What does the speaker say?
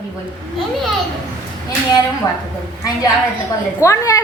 બોલ. એની હારે હું વાતો કરું? સાંજે આવે એટલે કરી લેજો. કોની?